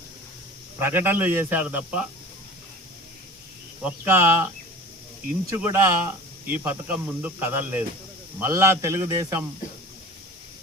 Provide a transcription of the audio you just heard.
ప్రకటనలు చేశారు తప్ప ఒక్క ఇంచు కూడా ఈ పథకం ముందు కదలలేదు. మళ్ళా తెలుగుదేశం.